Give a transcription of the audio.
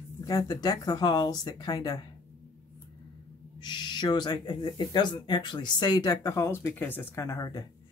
We've got the Deck the Halls that kind of shows, it doesn't actually say Deck the Halls because it's kind of hard to